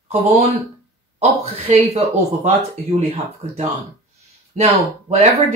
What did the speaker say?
Gewoon opgegeven over wat jullie hebben gedaan. Now, whatever.